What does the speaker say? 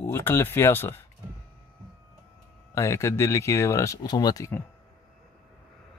ويقلب فيها وصافي. هيا كدير l'équilibrage automatiquement.